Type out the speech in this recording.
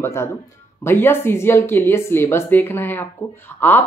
बता दूं भैया, सीजीएल के लिए सिलेबस देखना है आपको। आप।